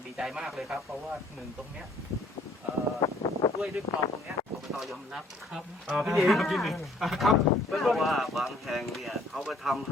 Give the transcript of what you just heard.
ดีใจมากเลยครับ เพราะว่าหนึ่งตรงเนี้ย ด้วยคลองตรงเนี้ยอบตยอมรับครับ พี่หนิง ครับ เพราะว่าบางแห่งเนี่ยเขาไปทำ